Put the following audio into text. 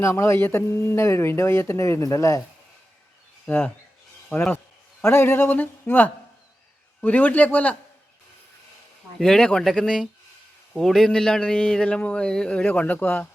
നമ്മളെ വയ്യെ തന്നെ വരും, ഇതിന്റെ വയ്യെ തന്നെ വരുന്നുണ്ടല്ലേ? ആ, അവിടെ എവിടെയാ പോന്ന്? ഇങ്ങ് വാ, പുതിയ വീട്ടിലേക്ക് പോല. ഇതെവിടെയാ കൊണ്ടേക്കുന്നേ? കൂടെയൊന്നുമില്ലാണ്ട് നീ ഇതെല്ലാം എവിടെയാ കൊണ്ടേക്കുവാ?